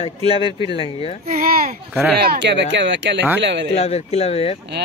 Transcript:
ক্লাবের পিঠ লাগিয়ে। হ্যাঁ। ক্লাবের।